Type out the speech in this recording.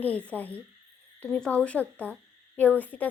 घ्यायचं आहे. तुम्ही पाहू शकता व्यवस्थित.